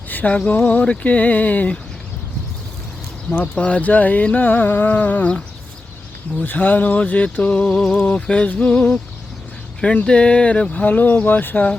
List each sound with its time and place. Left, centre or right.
0.1 s a sound: left
0.3 s speech: left
3.2 s speech: left
6.4 s speech: left